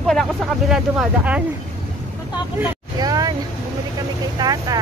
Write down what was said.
Wala ko sa kabila dumadaan. Yan, bumili kami kay Tata.